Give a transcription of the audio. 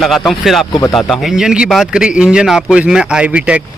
लगाता हूँ फिर आपको बताता हूँ। इंजन की बात करें, इंजन आपको इसमें iVTEC